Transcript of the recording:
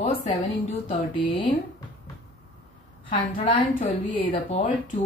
7 into 13 112 ചെയ്തപ്പോൾ 2.